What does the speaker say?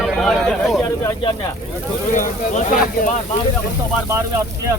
11 રૂપિયા, 11 ને 12, 12 રૂપિયા, 212, 12 રૂપિયા, 13.